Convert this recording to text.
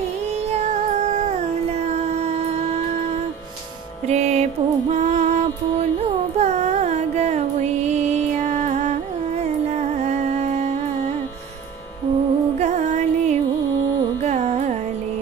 రేపు మాపులు బాగా ఉయ్యాల, ఊగాలి ఊగాలి.